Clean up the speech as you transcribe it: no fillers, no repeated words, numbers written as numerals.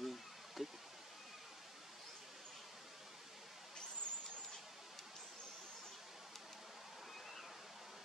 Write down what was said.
តិច។